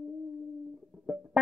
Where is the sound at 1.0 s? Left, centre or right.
Centre.